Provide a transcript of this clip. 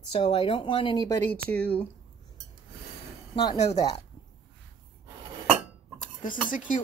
So I don't want anybody to not know that. This is a cute